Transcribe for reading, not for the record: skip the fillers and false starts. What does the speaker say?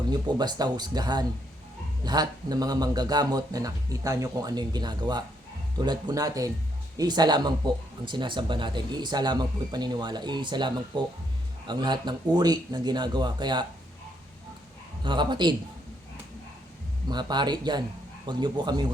Huwag niyo po basta husgahan lahat ng mga manggagamot na nakikita nyo kung ano yung ginagawa. Tulad po natin, iisa lamang po ang sinasamba natin. Iisa lamang po yung paniniwala. Iisa lamang po ang lahat ng uri ng ginagawa. Kaya, mga kapatid, mga pari dyan, huwag niyo po kami